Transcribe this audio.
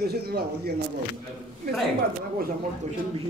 Desideravo dire una cosa. Mi è sembrata una cosa molto semplice.